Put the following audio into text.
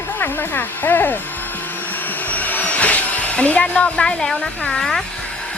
ข้างหลังหน่อยค่ะ เออ อันนี้ด้านนอกได้แล้วนะคะ